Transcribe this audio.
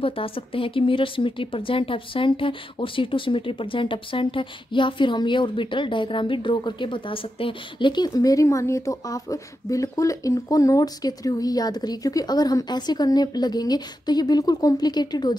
बता सकते हैं कि mirror symmetry present absent है और C2 symmetry present absent है, या फिर हम ये ऑर्बिटल डायग्राम भी ड्रॉ करके बता सकते हैं। लेकिन मेरी मानिए तो आप बिल्कुल इनको नोट्स के थ्रू ही याद करिए, क्योंकि अगर हम ऐसे करने लगेंगे तो ये बिल्कुल कॉम्प्लिकेटेड हो।